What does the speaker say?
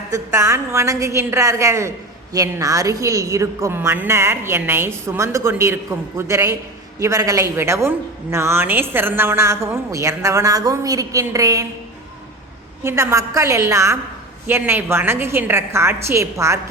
பார்த்துத்தான் வணங்குகின்றார்கள். என் அருகில் இருக்கும் மன்னர், என்னை சுமந்து கொண்டிருக்கும் குதிரை, இவர்களை விடவும் நானே சிறந்தவனாகவும் உயர்ந்தவனாகவும் இருக்கின்றேன். இந்த மக்கள் எல்லாம் என்னை வணங்குகின்ற காட்சியை பார்க்க.